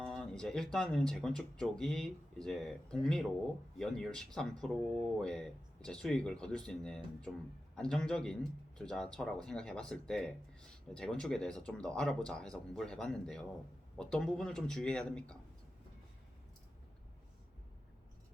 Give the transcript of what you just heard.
이제 일단은 재건축 쪽이 이제 복리로 연이율 13%의 이제 수익을 거둘 수 있는 좀 안정적인 투자처라고 생각해 봤을 때 재건축에 대해서 좀 더 알아보자 해서 공부를 해봤는데요. 어떤 부분을 좀 주의해야 됩니까?